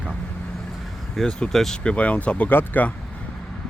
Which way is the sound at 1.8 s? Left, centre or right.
Left.